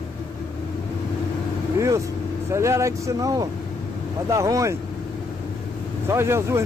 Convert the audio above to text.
Isso, acelera aí que senão vai dar ruim. Só Jesus.